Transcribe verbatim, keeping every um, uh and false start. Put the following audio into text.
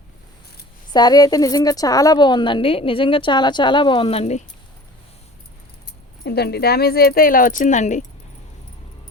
శారీ అయితే నిజంగా చాలా బాగుందండి. నిజంగా చాలా చాలా బాగుందండి. ఇదండి, డ్యామేజ్ అయితే ఇలా వచ్చిందండి.